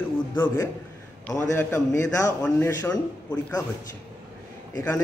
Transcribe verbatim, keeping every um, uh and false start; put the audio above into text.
উদ্যোগে আমাদের একটা মেধা অন্বেষণ পরীক্ষা হচ্ছে এখানে।